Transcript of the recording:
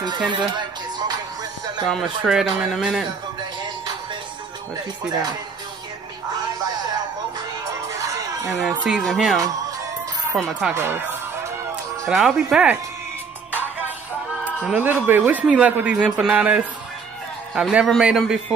And tender. So I'm gonna shred them in a minute. But you see that. And then season him for my tacos. But I'll be back in a little bit. Wish me luck with these empanadas. I've never made them before.